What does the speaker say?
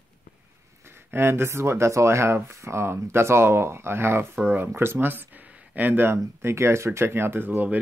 And this is that's all I have. That's all I have for Christmas. And thank you guys for checking out this little video.